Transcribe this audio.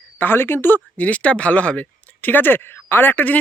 তাহলে কিন্তু জিনিসটা ভালো হবে, ঠিক আছে? আর একটা জিনিস।